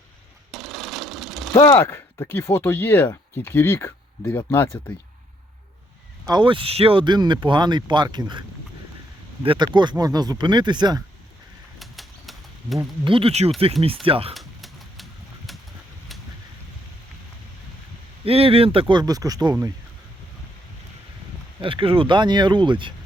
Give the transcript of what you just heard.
Так, такі фото є, тільки рік 19-й. А ось ще один непоганий паркінг, де також можна зупинитися, будучи у цих місцях. І він також безкоштовний. Я ж кажу, Данія рулить.